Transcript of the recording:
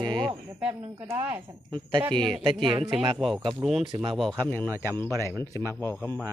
ลูกเดี๋ยวแป๊บนึงก็ได้ซั่น มันตะจีมันสิมักเว้ากับลุงมันสิมักเว้าคำหยังน้อยจำบ่ได้มันสิมักเว้าคำว่า